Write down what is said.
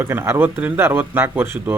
ಓಕೆನಾ? 60ರಿಂದ 64 ವರ್ಷದ್ದು.